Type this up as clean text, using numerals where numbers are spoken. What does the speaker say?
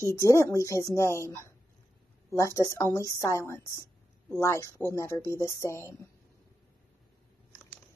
He didn't leave his name, left us only silence. Life will never be the same.